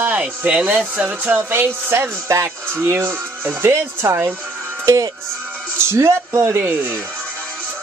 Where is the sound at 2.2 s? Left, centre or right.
Right.